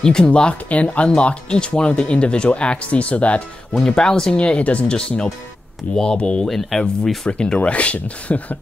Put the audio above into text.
You can lock and unlock each one of the individual axes so that when you're balancing it, it doesn't just, you know, wobble in every freaking direction.